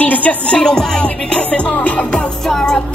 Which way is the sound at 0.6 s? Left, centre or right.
Centre.